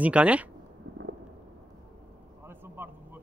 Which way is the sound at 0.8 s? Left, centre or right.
Right.